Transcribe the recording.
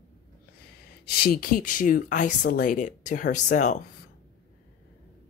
She keeps you isolated to herself.